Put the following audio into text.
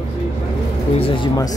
Coisas de